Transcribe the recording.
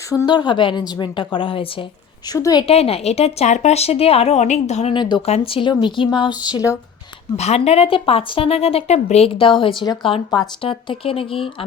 সুন্দরভাবে অ্যারেঞ্জমেন্টটা করা হয়েছে। শুধু এটাই না, এটার চারপাশে দিয়ে আরও অনেক ধরনের দোকান ছিল, মিকি মাউস ছিল। ভান্ডারাতে 5টা নাগাদ একটা ব্রেক দেওয়া হয়েছিল, কারণ 5টার থেকে নাকি।